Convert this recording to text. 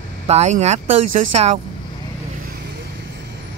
Tại ngã tư Sở Sao.